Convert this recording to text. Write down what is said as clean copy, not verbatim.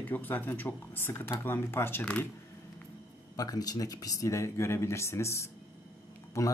Yok. Zaten çok sıkı takılan bir parça değil. Bakın içindeki pisliği de görebilirsiniz. Bunlar